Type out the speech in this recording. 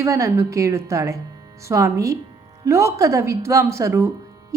ಶಿವನನ್ನು ಕೇಳುತ್ತಾಳೆ, ಸ್ವಾಮಿ, ಲೋಕದ ವಿದ್ವಾಂಸರು.